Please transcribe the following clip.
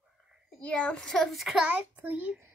Yeah, subscribe, please.